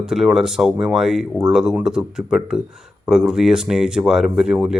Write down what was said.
വളരെ സൗമ്യമായി ഉള്ളതുകൊണ്ട് തൃപ്തിപ്പെട്ട് പ്രകൃതിയെ സ്നേഹിച്ച് പാരമ്പര്യ മൂല്യങ്ങൾ.